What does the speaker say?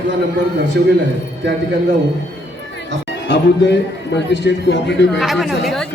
आपला नंबर दर्शवलेला आहे, त्या ठिकाणी जाऊन अभ्युदय मल्टीस्टेट कोऑपरेटिव्ह बँकेचा.